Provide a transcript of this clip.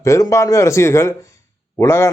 பெரும்பான்மையான ரசிகர்கள் உலக.